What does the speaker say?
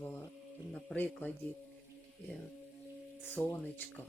На прикладі сонечка.